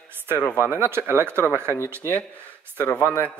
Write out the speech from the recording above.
Sterowane, znaczy elektromechanicznie sterowane.